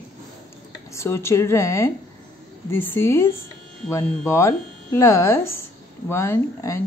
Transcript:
So children, this is one ball plus 1 and